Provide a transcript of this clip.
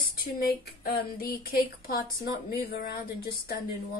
To make the cake parts not move around and just stand in one.